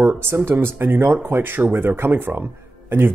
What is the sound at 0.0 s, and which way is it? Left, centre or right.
Speech, right.